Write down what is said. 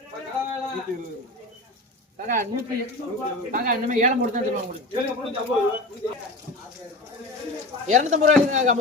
காக்கா 100 காக்கா, இனிமே ஏலம் போட்டு தான் தருவாங்க உங்களுக்கு. 250 ரூபா எழுதுங்க காக்கா.